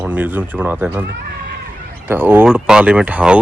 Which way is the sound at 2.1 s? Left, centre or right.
Centre.